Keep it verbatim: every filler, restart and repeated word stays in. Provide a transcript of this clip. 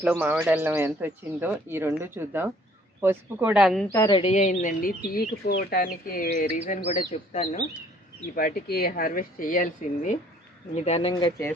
లో మామిడల్లం ఎంత వచ్చిందో ఈ రెండు చూద్దాం. పసుపు కూడా అంతా రెడీ అయిందండి. తీయకపోవటానికి రీజన్ కూడా చెప్తాను. ఈ పాటికి హార్వెస్ట్ చేయాల్సింది, నిదానంగా చేస్తాను.